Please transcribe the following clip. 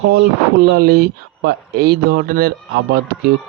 ফল ফুলালি বা এই ধরনের আবাদকেও।